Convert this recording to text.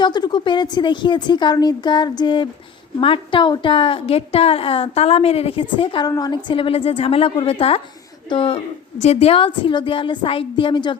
যতটুকু পেরেছি দেখিয়েছি, কারণ ঈদগার যে মাঠটা ওটা গেটটা তালা মেরে রেখেছে, কারণ অনেক ছেলেপেলে যে ঝামেলা করবে তা। তো যে দেওয়াল ছিল, দেওয়ালের সাইড দিয়ে আমি।